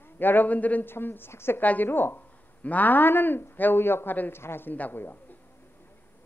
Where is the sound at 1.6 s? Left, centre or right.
Left.